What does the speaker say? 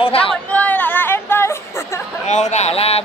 Chào mọi người, lại là em đây. Hội thảo là.